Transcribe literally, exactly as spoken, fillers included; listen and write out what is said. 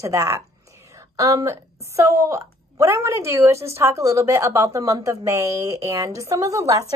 To that. Um, so what I wanna do is just talk a little bit about the month of May and just some of the lesser